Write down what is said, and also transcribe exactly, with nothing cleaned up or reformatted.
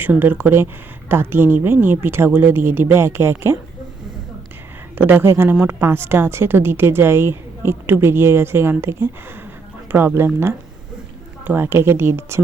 সুন্দর করে তাতিয়ে নিবে, নিয়ে পিঠাগুলো দিয়ে দিবে একে একে। তো দেখো এখানে মোট পাঁচটা আছে, তো দিতে যাই একটু বেরিয়ে গেছে এখান থেকে, প্রবলেম না। তো একে একে দিয়ে দিচ্ছে।